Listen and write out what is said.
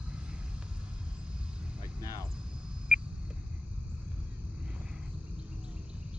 Like now.